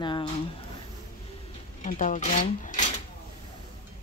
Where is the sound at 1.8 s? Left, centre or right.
Left.